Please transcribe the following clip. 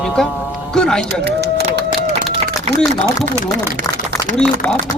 그건 아니잖아요. 우리 마포구는 우리 마포.